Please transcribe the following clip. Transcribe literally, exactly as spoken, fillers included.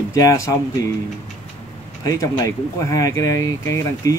Kiểm tra xong thì thấy trong này cũng có hai cái cái đăng ký.